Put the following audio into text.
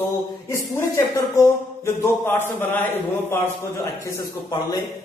तो इस पूरे चैप्टर को जो दो पार्ट्स में बना है, इन दोनों पार्ट्स को जो अच्छे से इसको पढ़ ले।